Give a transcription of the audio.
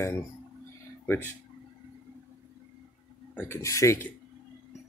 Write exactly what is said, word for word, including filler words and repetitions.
Which I can shake it.